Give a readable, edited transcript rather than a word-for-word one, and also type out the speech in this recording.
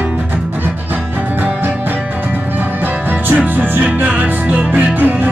Чем сочинять, но беду.